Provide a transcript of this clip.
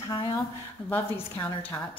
Tile. I love these countertops.